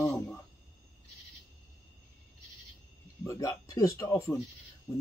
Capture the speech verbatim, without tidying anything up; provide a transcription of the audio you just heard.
But got pissed off when, when